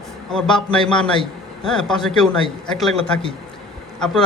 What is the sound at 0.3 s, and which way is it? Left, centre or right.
A man's voice, centre.